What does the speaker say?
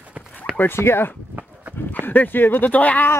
Where'd she go? There she is with the toy.